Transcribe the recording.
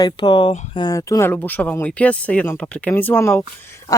Po tunelu buszował mój pies, jedną paprykę mi złamał, a